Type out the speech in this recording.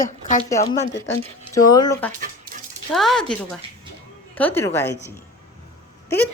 가지 엄마한테 던져. 저리로 가. 저 뒤로 가. 더 뒤로 가야지. 되겠다.